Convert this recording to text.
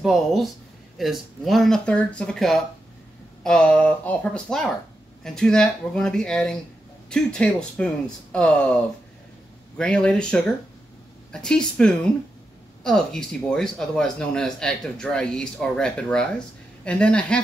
Bowls is 1 1/3 of a cup of all-purpose flour. And to that, we're going to be adding 2 tablespoons of granulated sugar, a teaspoon of Yeastie Boys, otherwise known as active dry yeast or rapid rise, and then a half